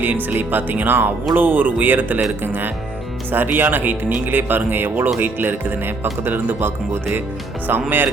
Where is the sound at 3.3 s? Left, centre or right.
Right.